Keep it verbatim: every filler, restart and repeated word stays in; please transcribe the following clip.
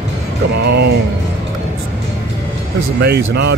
Come on. This is amazing. All